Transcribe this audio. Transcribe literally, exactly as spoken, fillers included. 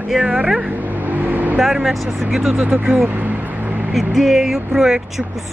Ir dar mes čia su Gytautu tokių idėjų, projekčiukų.